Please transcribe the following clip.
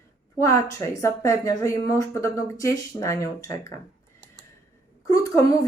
Płacze i zapewnia, że jej mąż podobno gdzieś na nią czeka. Krótko mówiąc,